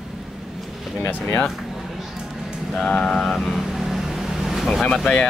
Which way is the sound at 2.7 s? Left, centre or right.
Centre.